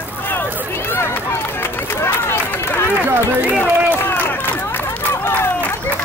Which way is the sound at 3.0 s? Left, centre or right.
Right.